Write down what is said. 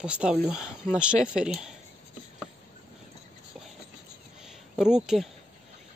Поставлю на шифері. Руки.